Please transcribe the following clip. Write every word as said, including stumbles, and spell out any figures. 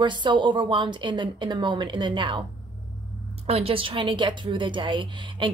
We're so overwhelmed in the in the moment, in the now, and just trying to get through the day and